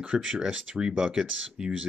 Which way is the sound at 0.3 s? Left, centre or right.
Centre.